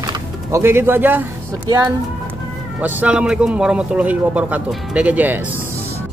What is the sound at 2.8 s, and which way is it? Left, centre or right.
A man's voice, centre.